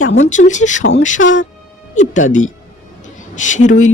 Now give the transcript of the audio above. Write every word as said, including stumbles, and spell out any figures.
কেমন চলছে সংসার ইত্যাদি। সে রইল।